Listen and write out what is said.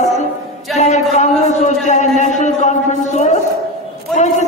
چاہے کانگریس اوس، چاہے نیشنل کانفرنس اوس۔